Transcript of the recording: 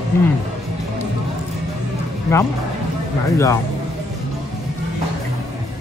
Nóng, nãy giòn.